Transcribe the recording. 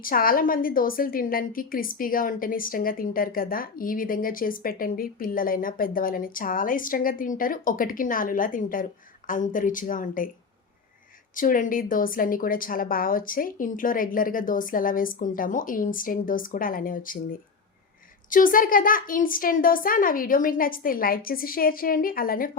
చాలామంది దోశలు తినడానికి క్రిస్పీగా ఉంటేనే ఇష్టంగా తింటారు కదా! ఈ విధంగా చేసి పెట్టండి. పిల్లలైనా పెద్దవాళ్ళైనా చాలా ఇష్టంగా తింటారు. ఒకటికి నాలుగులా తింటారు. అంత రుచిగా ఉంటాయి. చూడండి, దోశలన్నీ కూడా చాలా బాగా వచ్చాయి. ఇంట్లో రెగ్యులర్గా దోశలు ఎలా వేసుకుంటామో ఈ ఇన్స్టెంట్ దోశ కూడా అలానే వచ్చింది. చూసారు కదా ఇన్స్టెంట్ దోశ. నా వీడియో మీకు నచ్చితే లైక్ చేసి షేర్ చేయండి. అలానే.